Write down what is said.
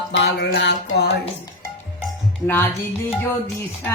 পাগলা কয়, না দিলি যদি।